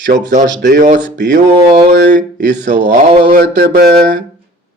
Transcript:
Щоб завжди оспівували і славили Тебе.